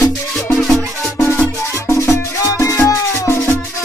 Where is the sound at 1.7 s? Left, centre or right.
Left.